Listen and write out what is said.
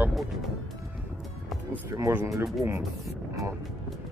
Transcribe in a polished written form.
Работу. В принципе, можно любому, но